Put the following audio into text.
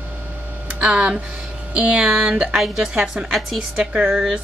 And I just have some Etsy stickers.